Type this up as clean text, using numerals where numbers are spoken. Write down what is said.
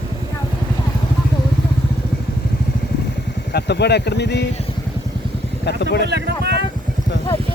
కత్తపాడు ఎక్కడ మీది? కత్తపాడు.